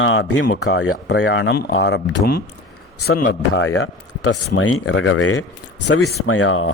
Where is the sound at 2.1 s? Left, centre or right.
Left.